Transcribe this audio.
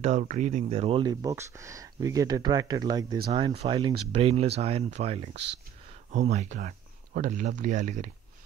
Without reading their holy books, we get attracted like these iron filings, brainless iron filings. Oh my God, what a lovely allegory.